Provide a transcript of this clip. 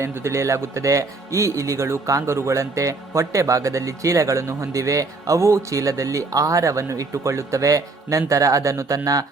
ಎಂದು ತಿಳಿಯಲಾಗುತ್ತದೆ. ಈ ಇಲಿಗಳು ಕಾಂಗರುಗಳಂತೆ ಹೊಟ್ಟೆ ಭಾಗದಲ್ಲಿ ಚೀಲಗಳನ್ನು ಹೊಂದಿವೆ. ಅವು ಚೀಲದಲ್ಲಿ ಆಹಾರವನ್ನು ಇಟ್ಟುಕೊಳ್ಳುತ್ತವೆ. ನಂತರ ಅದನ್ನು ತನ್ನ.